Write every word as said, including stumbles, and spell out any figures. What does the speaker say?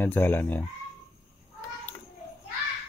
Jalan ya.